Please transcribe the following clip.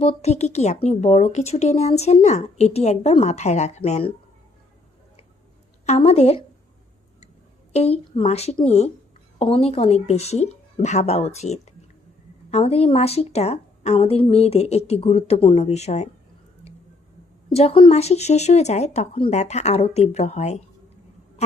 থেকে কি আপনি বড় কিছু টেনে আনছেন না? এটি একবার মাথায় রাখবেন। আমাদের এই মাসিক নিয়ে অনেক অনেক বেশি ভাবা উচিত। আমাদের এই মাসিকটা আমাদের মেয়েদের একটি গুরুত্বপূর্ণ বিষয়। যখন মাসিক শেষ হয়ে যায় তখন ব্যথা আরও তীব্র হয়।